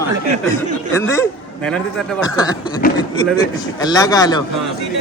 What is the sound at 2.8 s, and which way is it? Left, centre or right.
Speech, left.